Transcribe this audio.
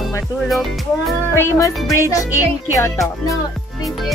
Matulog. Famous bridge in Kyoto. No, this.